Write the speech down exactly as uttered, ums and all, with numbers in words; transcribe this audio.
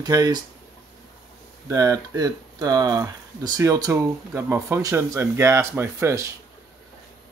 In case that it uh, the C O two got malfunctions and gas my fish.